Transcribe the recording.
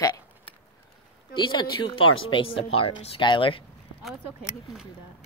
Okay. These are too far spaced apart, Skylar. Oh, it's okay. He can do that.